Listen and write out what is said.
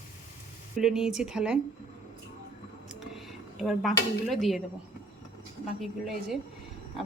তুলে নিয়েছি থালায়। এবার বাকিগুলো দিয়ে দেবো। বাকিগুলো এই যে।